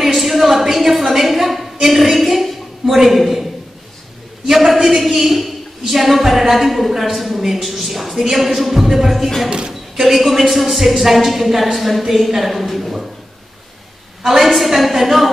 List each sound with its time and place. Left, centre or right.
0.0 s a sound: centre
4.5 s a sound: centre
7.0 s a woman's voice: centre
9.5 s a man's voice: right
9.9 s a woman's voice: centre
14.2 s a woman's voice: centre